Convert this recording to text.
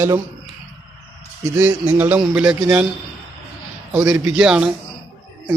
ഇത് നിങ്ങളുടെ മുമ്പിലേക്ക് ഞാൻ അവതരിപ്പിക്കുകയാണ്.